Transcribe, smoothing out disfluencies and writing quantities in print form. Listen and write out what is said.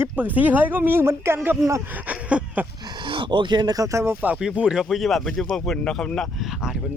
ปึกสีเฮยก็มีเหมือนกันครับนะ โอเคนะครับ ถ้ามาฝากพี่พูดครับ ผู้ใหญ่บ้านเพิ่นอยู่ฝั่งพุ้นนะครับนะ เดี๋ยวเพิ่น